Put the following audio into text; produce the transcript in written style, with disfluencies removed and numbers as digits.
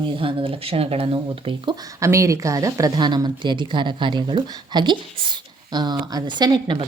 ಸಂವಿಧಾನದ ಲಕ್ಷಣಗಳನ್ನು ಓದಬೇಕು. ಅಮೇರಿಕಾದ ಪ್ರಧಾನಮಂತ್ರಿ ಅಧಿಕಾರ ಕಾರ್ಯಗಳು, ಹಾಗೆ ಅದು ಸೆನೆಟ್ನ ಬಗ್ಗೆ.